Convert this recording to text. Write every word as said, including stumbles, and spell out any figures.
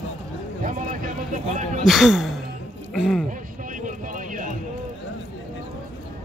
Kamol akamizni. Qo'shtoy bir.